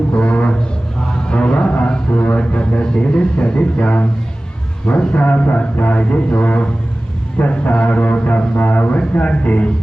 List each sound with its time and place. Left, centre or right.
0.1 s a sound: left
1.9 s speech: left
5.1 s music: left